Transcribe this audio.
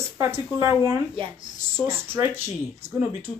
This particular one, Yes. so stretchy. It's going to be too